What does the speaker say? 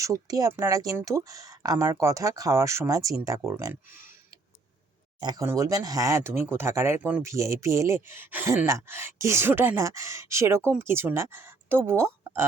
সত্যি আপনারা কিন্তু আমার কথা খাওয়ার সময় চিন্তা করবেন। এখন বলবেন, হ্যাঁ তুমি কোথাকারের কোন ভিআইপি এলে। না, কিছুটা না, সেরকম কিছু না, তবুও।